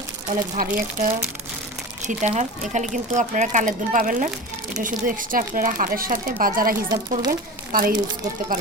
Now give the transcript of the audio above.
অনেক ভারী একটা সীতাহার। এখানে কিন্তু আপনারা কানের দুল পাবেন না, এটা শুধু এক্সট্রা আপনারা হারের সাথে বা যারা হিজাব করবেন তারা ইউজ করতে পারবেন।